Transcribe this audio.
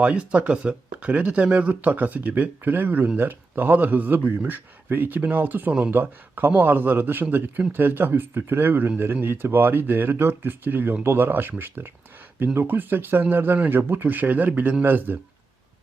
Faiz takası, kredi temerrüt takası gibi türev ürünler daha da hızlı büyümüş ve 2006 sonunda kamu arzları dışındaki tüm tezgahüstü türev ürünlerin itibari değeri 400 trilyon doları aşmıştır. 1980'lerden önce bu tür şeyler bilinmezdi.